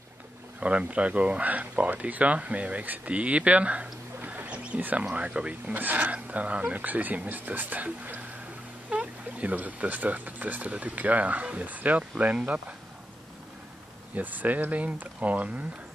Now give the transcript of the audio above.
Olen praegu paadiga meie väikse tiigi peal niisama aega veetmas. Täna on üks esimestest ilusatest õhtutest üle tüki aja ja sealt lendab ja see lind on.